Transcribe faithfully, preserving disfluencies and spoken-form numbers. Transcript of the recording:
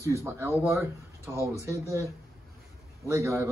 Use my elbow to hold his head there, leg over.